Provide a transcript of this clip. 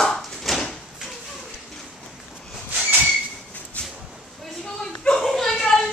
Where's he going? Oh my god!